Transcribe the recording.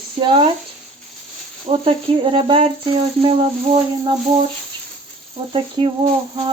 Сядь. Отакі реберці я ось мила двоє на борщ. Отакі во.